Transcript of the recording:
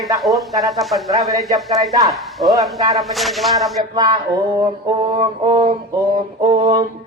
एकदा ओमकाराचा 15 वेळेस जप करायचा. ओमकार म्हणजे जप्त्वा ओम ओम ओम ओम ओम.